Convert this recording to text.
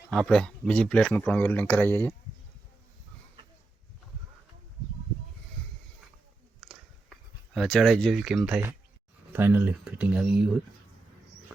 આપણે બીજી પ્લેટનું પણ વેલ્ડિંગ કરાવીએ છીએ. હવે ચડાઈ જોઈ કેમ થાય. ફાઇનલી ફિટિંગ આવી ગયું હોય.